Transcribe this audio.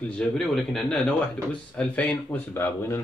الجبري، ولكن عندنا هنا 1 أس 2007، بغينا.